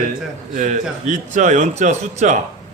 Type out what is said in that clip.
예, 이자, 연자, 숫자.